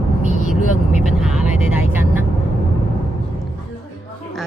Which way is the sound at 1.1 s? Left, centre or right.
Centre.